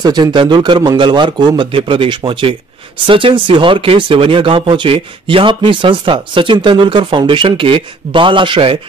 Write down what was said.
सचिन तेंदुलकर मंगलवार को मध्य प्रदेश पहुंचे। सचिन सीहोर के सेवनिया गांव पहुंचे। यहां अपनी संस्था सचिन तेंदुलकर फाउंडेशन के बाल आश्रय